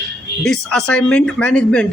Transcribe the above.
Disassignment management.